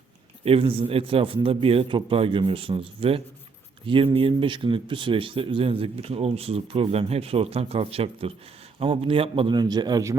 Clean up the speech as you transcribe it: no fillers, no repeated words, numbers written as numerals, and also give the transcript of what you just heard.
Evinizin etrafında bir yere toprağa gömüyorsunuz ve 20-25 günlük bir süreçte üzerinizdeki bütün olumsuzluk, problem hepsi ortadan kalkacaktır. Ama bunu yapmadan önce Ercüment